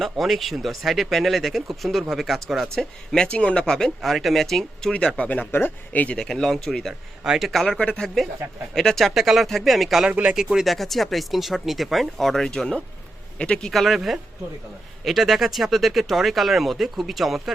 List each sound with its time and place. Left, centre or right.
0.0 s speech: centre
2.7 s speech: centre
3.2 s speech: left
3.7 s speech: centre; by 5.5 s left
5.5 s speech: left
6.1 s speech: centre
7.8 s speech: left
8.0 s speech: centre
9.1 s speech: centre
10.1 s speech: right
10.3 s speech: centre; by 13.7 s left
13.7 s speech: centre